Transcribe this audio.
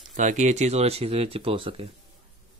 ताकि ये चीज़ और अच्छी से चिप हो सके।